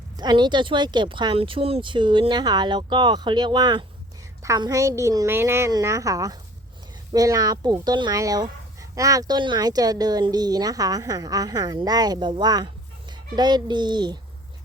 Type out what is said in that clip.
อันนี้จะช่วยเก็บความชุ่มชื้นนะคะ แล้วก็เขาเรียกว่า ทำให้ดินไม่แน่นนะคะ เวลาปลูกต้นไม้แล้ว รากต้นไม้จะเดินดีนะคะ หาอาหารได้แบบว่า ได้ดี